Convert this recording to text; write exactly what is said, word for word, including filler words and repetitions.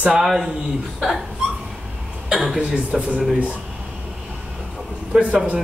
Sai! Não acredito que você tá fazendo isso. Por que você tá fazendo